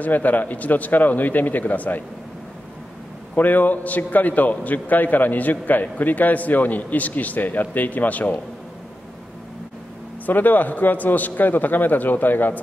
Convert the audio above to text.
始めたら一度力を抜いてみてください。これをしっかりと10回から20回繰り返すように意識してやっていきましょう。それでは腹圧をしっかりと高めた状態が。